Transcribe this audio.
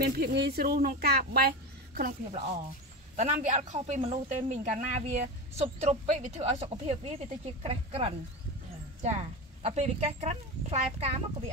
មានភាពងាយស្រួលក្នុងការបេះក្នុងភាពល្អ។ តើណាំវាអត់ខុសពីមនុស្សទេមីង កាលណាវាស៊ប់ទ្រប់ពេក វាធ្វើឲ្យសុខភាពវាទៅជាក្រេះក្រិនចា ដល់ពេលវាក្រេះក្រិន ផ្លែផ្កាមកក៏វា